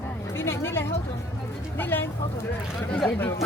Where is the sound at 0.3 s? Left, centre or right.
Left.